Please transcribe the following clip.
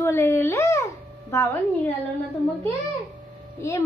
চলে গেলে বাবা নিয়ে গেল না তোমাকে? এ।